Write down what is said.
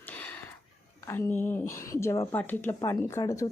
आणि जेव्हा पाठीतलं पाणी काढत होते.